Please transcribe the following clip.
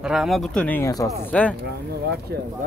Rama butun, eng asosiysi. Rama вообще.